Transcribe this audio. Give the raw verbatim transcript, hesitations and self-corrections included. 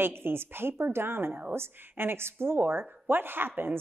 Make these paper dominoes and explore what happens.